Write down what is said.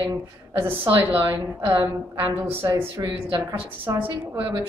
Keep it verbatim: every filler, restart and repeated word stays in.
As a sideline um, and also through the Democratic Society, where we're